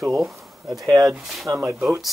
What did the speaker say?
Tool I've had on my boat.